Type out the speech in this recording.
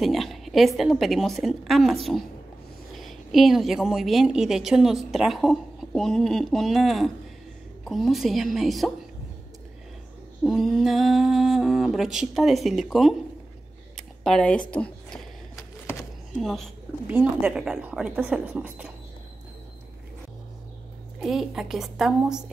Enseñar. Este lo pedimos en Amazon y nos llegó muy bien, y de hecho nos trajo una, ¿cómo se llama eso? Una brochita de silicón para esto. Nos vino de regalo. Ahorita se los muestro. Y aquí estamos.